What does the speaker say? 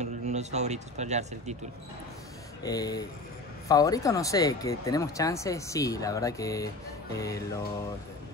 Los favoritos para llevarse el título. Favorito no sé, que tenemos chances, sí, la verdad que los